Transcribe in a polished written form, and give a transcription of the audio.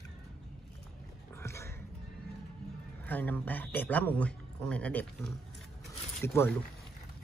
253 đẹp lắm mọi người, con này nó đẹp tuyệt vời luôn.